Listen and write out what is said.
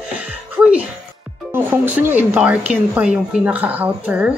Huy! So, kung gusto nyo i-darken pa yung pinaka-outer,